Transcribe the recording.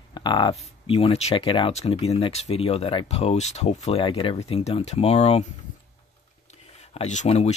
If you want to check it out, it's going to be the next video that I post. Hopefully I get everything done tomorrow. I just want to wish